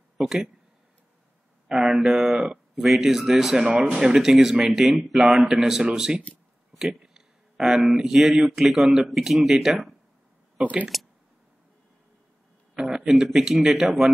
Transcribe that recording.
Okay, and weight is this and all, everything is maintained, plant and SLOC. Okay, and here you click on the picking data. Okay, in the picking data, one